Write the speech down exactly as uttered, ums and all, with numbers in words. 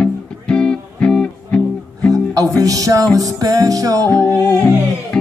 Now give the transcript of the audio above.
I wish I was special.